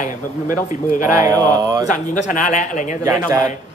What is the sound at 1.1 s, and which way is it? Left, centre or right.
Speech, centre.